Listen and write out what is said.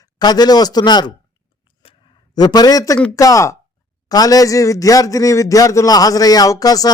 కదిలి వస్తున్నారు. విపరీతంగా కాలేజీ విద్యార్థిని విద్యార్థులు హాజరయ్యే అవకాశాలు.